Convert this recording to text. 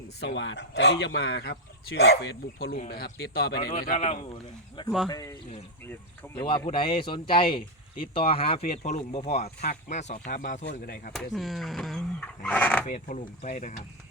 สวัสดจริยมาครับ ชื่อ Facebook พ่อลุงนะครับ ติดต่อไปได้เลยครับพี่น้อง บ่ หรือว่าผู้ใดสนใจ ติดต่อหาเฟซพ่อลุงบ่พอทักมาสอบถามมาโทษกันได้ครับเดี๋ยวสิ อืม ให้เฟซพ่อลุงไปนะครับ